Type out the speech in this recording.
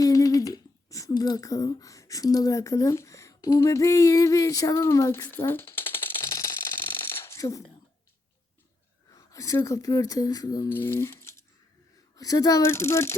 Yeni bir şunu bırakalım. Şunu da bırakalım. UMP'ye yeni bir şey alalım arkadaşlar. Şu aşağı kapıyı örtelim şuradan bir. Aşağı tamam, örttük örttük.